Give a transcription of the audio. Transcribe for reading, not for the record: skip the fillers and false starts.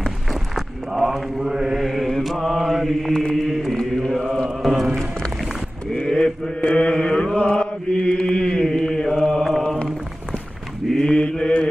Langue Maria, che per la via di